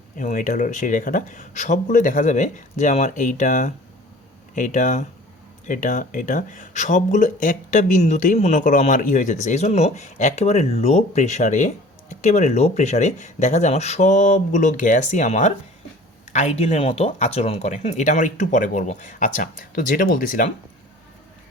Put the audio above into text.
এবং এটা হলো সেই রেখাটা। সবগুলোই দেখা যাবে যে আমার এইটা, এইটা, এটা, এটা সবগুলো একটা বিন্দুতেই মনে করো আমার হয়ে যেতেছে। এই জন্য একেবারে লো প্রেশারে দেখা যায় আমার সবগুলো গ্যাসই আমার আইডিয়ালের মতো আচরণ করে। এটা আমার একটু পরে পড়বো। আচ্ছা, তো যেটা বলতেছিলাম।